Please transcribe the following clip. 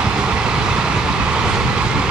(no speech)